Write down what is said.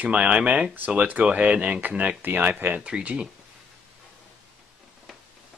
To my iMac, so let's go ahead and connect the iPad 3G.